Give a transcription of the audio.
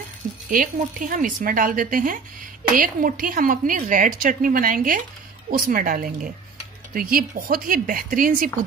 एक मुट्ठी हम इसमें डाल देते हैं, एक मुट्ठी हम अपनी रेड चटनी बनाएंगे उसमें डालेंगे। तो ये बहुत ही बेहतरीन सी।